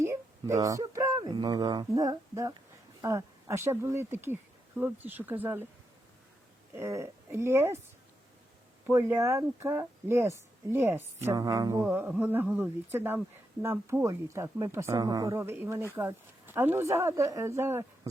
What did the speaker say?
Та й все правильно. Ну да. Да. А ще були такі хлопці, що казали, ліс, полянка, ліс, ліс. Це бо на голові. Це нам полі, так, ми пасемо корови, і вони кажуть, а ну.